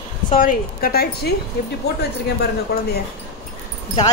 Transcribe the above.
Sorry, cut ஆயிடுச்சு. எப்படி போட்டு வச்சிருக்கேன் பாருங்க குழந்தைய.